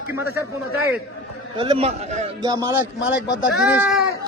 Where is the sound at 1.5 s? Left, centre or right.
Centre.